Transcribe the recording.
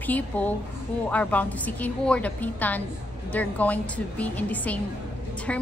People who are bound to Siquijor, Dapitan, they're going to be in the same